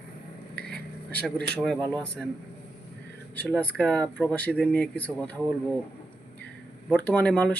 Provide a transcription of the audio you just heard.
আশা করি সবাই ভালো আছেন। আসলে আজকে প্রবাসীদের নিয়ে কিছু কথা বলবো। বর্তমানে।